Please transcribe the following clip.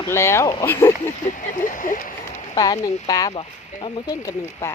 แล้ว ปลาหนึ่งปลาบ่เอามาขึ้นกับหนึ่งปลา